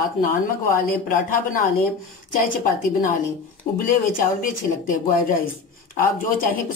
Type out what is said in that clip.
नान मंगवा लें, पराठा बना लें, चाहे चपाती बना लें। उबले हुए चावल भी अच्छे लगते हैं, बॉयल्ड राइस, आप जो चाहें।